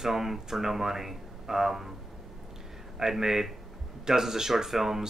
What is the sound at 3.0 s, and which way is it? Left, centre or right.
Speech, centre.